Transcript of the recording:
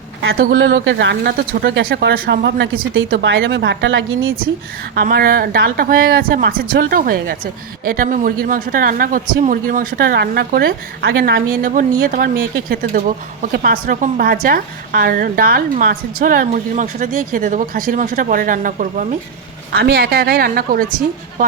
এতগুলো লোকের রান্না তো ছোটো গ্যাসে করা সম্ভব না কিছুতেই। তো বাইরে আমি ভাতটা লাগিয়ে নিয়েছি, আমার ডালটা হয়ে গেছে, মাছের ঝোলটাও হয়ে গেছে। এটা আমি মুরগির মাংসটা রান্না করছি। মুরগির মাংসটা রান্না করে আগে নামিয়ে নেব, নিয়ে তোমার মেয়েকে খেতে দেবো। ওকে 5 রকম ভাজা আর ডাল, মাছের ঝোল আর মুরগির মাংসটা দিয়ে খেতে দেবো। খাসির মাংসটা পরে রান্না করব। আমি একা একাই রান্না করেছি।